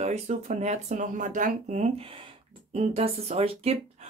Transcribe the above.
Euch so von Herzen nochmal danken, dass es euch gibt.